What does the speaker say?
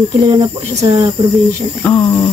Kilala na po siya sa probinsya. Oh.